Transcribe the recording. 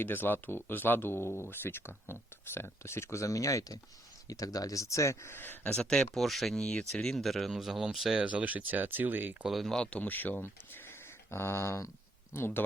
Вийде з ладу свічка. От, все. То свічку заміняєте і так далі. За те поршень і циліндр, ну, загалом все залишиться цілий коленвал, тому що ну,